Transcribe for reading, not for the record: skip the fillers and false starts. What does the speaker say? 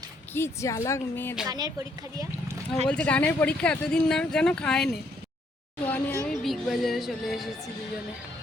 কি জ্বালাক মেয়ে। গানের পরীক্ষা দিয়ে। ও বলছে গানের পরীক্ষা এতদিন না যেন খায়নি। সোয়ানি আমি বিগ বাজারে চলে এসেছি দুজনে।